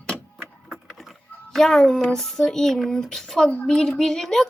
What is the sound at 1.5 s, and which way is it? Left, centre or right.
A child's voice, centre.